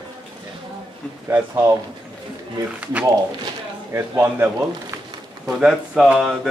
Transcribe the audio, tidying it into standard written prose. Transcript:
That's how myths evolve at one level. So that's